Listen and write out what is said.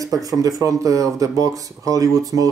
From the front of the box, Hollywood's most